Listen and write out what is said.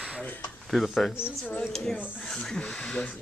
Do the face. This is really cute.